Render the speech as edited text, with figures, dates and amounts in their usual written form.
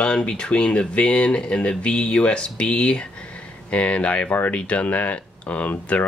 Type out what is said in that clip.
Run between the VIN and the VUSB, and I have already done that. They're